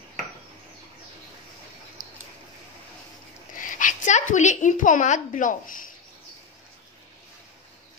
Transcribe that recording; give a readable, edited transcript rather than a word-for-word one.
حتى تولي une pommade blanche.